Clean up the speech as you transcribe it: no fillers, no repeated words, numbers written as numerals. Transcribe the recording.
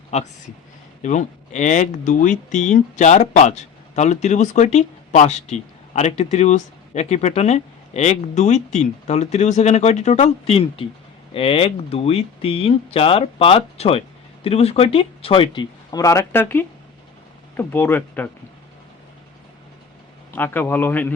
আঁকছি এবং 1 2 3 4 5, তাহলে ত্রিভুজ কয়টি? 5টি। আরেকটি ত্রিভুজ একই প্যাটার্নে 1 2 3, তাহলে ত্রিভুজ এখানে কয়টি টোটাল? 3টি। 1 2 3 4 5 6, ত্রিভুজ কয়টি? 6টি। আমরা আরেকটা আঁকি, একটা বড় একটা আঁকি, আঁকা ভালো হয়নি।